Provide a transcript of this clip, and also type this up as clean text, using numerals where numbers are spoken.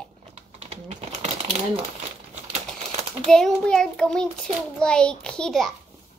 Okay. And then what? Then we are going to, like, heat it up.